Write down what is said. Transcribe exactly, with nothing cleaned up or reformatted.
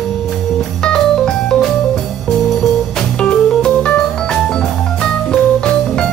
(no speech)